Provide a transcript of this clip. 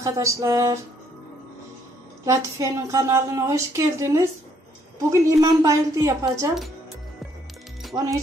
Arkadaşlar, Latife'nin kanalına hoş geldiniz. Bugün İmam Bayıldı yapacağım. Onun